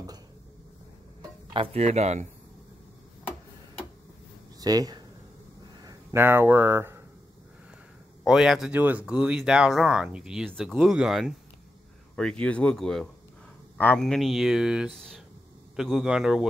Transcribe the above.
After you're done. See? Now all you have to do is glue these dowels on. You can use the glue gun, or you can use wood glue. I'm going to use the glue gun or wood.